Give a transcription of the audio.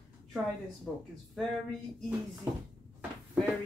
Try this book. It's very easy. Very.